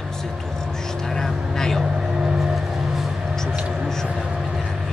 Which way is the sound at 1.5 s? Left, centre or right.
Centre.